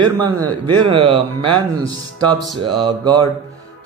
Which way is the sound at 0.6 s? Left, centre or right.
Centre.